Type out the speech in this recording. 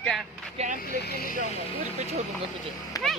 Camp लेके नहीं जाऊंगा, घर पे छोड़ूंगा तुझे।